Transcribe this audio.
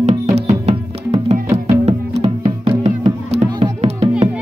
(no speech)